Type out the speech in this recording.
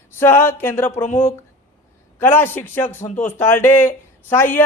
सह केंद्र प्रमुख कला शिक्षक संतोष तारडे, सहाय्यक.